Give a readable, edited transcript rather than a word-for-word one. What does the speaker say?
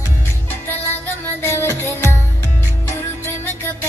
හිත ළඟම දැවටෙන උරු පෙමක.